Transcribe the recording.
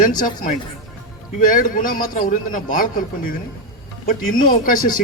Sense of mind, ಇವೆರಡು ಗುಣ ಮಾತ್ರ ಅವರಿಂದ ನಾನು ಭಾಳ ಕಲ್ತ್ಕೊಂಡಿದ್ದೀನಿ. ಬಟ್ ಇನ್ನೂ ಅವಕಾಶ.